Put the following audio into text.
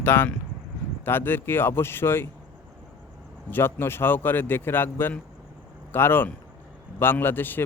তাদেরকে অবশ্যই যত্ন সহকারে দেখে রাখবেন, কারণ বাংলাদেশে।